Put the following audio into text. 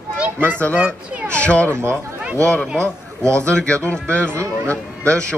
Mesela şar ma, war ma, wazeno gedon xo berzo, berşo.